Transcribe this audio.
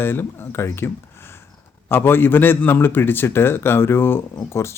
കഴിക്കും. അപ്പോൾ ഇവനെ നമ്മൾ പിടിച്ചിട്ട് ഒരു കുറച്ച്.